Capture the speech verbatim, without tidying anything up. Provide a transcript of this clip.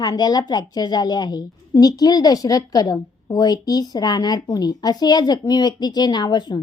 खांद्याला फ्रॅक्चर झाले आहे. निखिल दशरथ कदम, वय तीस, राहणार पुणे असे या जखमी व्यक्तीचे नाव असून.